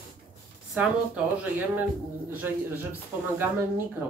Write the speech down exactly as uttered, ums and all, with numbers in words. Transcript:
Samo to, że jemy, że, że wspomagamy mikro.